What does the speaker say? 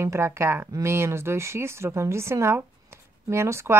Vem para cá, menos 2x, trocando de sinal, menos 4.